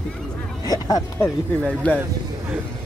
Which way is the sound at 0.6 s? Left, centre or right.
Left.